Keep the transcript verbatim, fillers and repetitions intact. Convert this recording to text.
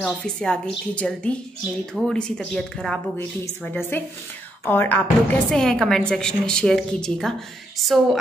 Office से आ गई थी जल्दी, मेरी थोड़ी सी तबीयत ख़राब हो गई थी इस वजह से। और आप लोग कैसे हैं कमेंट सेक्शन में शेयर कीजिएगा। सो,